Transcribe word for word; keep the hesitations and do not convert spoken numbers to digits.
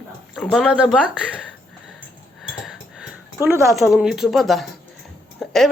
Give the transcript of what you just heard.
Bana da bak. Bunu da atalım YouTube'a da. Evet.